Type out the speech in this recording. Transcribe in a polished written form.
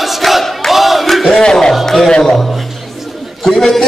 Eyvallah, eyvallah. Kıymetli.